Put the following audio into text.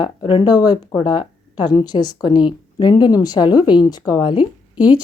రెండో వైపు కూడా టర్న్ చేసుకొని 2 నిమిషాలు వేయించుకోవాలి. ఈ